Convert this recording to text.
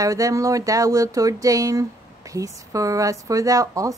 Them, Lord, thou wilt ordain peace for us, for thou also.